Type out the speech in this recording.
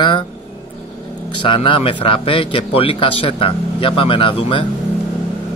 Ξανά με φραπέ και πολύ κασέτα. Για πάμε να δούμε.